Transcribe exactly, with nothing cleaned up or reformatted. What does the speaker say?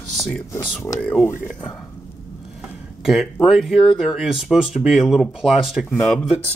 See it this way. Oh yeah. Okay, right here there is supposed to be a little plastic nub that's